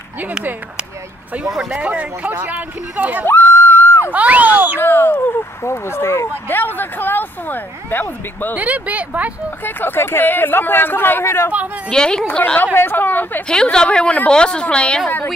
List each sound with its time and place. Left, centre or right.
1.4 s speech: centre
1.8 s speech: centre
3.3 s a sound: left
4.1 s speech: right
4.7 s speech: left
8.5 s speech: right
9.8 s speech: left
11.9 s a woman's voice: centre; by 13.4 s left
13.5 s a woman's voice: centre